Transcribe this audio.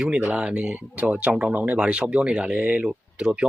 ရူးနေသလား၊ နင်ကြောင်တောင်တောင်နဲ့ ဘာတွေလျှောက်ပြောနေတာလဲလို့ သူတို့ပြော။